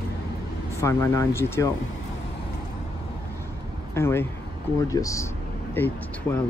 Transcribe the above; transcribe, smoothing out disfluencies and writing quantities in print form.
599 GTO. Anyway, gorgeous 812.